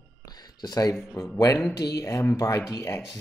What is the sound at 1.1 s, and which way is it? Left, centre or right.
Speech, left.